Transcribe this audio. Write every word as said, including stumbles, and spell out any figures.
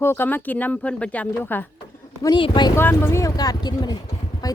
คก็มากินน้ำเพิ่นประจำอยู่ค่ะ วันนี้ไปก่อนบ่มีโอกาสกินมื้อนี้ไป